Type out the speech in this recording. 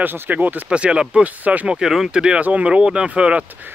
Som ska gå till speciella bussar som åker runt i deras områden för att